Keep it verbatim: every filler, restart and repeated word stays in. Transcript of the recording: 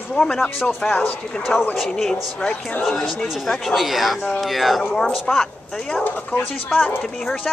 Warming up so fast. You can tell what she needs, right, Kim? She just needs affection. Oh, yeah, and, uh, yeah. And a warm spot. Uh, yeah, a cozy spot to be herself.